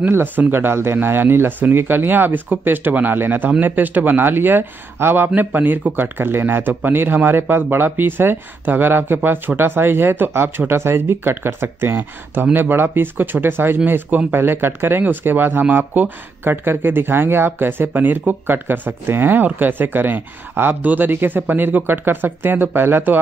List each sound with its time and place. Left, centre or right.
0.1 s speech: right